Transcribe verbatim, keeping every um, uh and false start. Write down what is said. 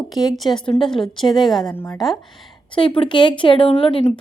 Cake చేస్తుంటే అసలు వచ్చేదే కాదనమాట. సో ఇప్పుడు కేక్ చేయడంలో నేను.